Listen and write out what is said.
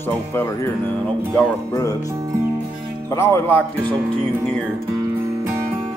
Old feller here now, old Garth Brooks. But I always like this old tune here.